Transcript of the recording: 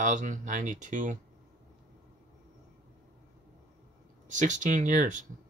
92, 16 years.